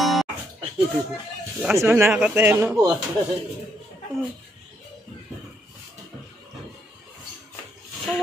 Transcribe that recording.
Lakas manakot eh, no?